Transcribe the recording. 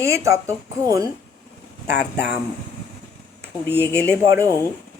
ততক্ষণ তার দাম, ফুরিয়ে গেলে বরং।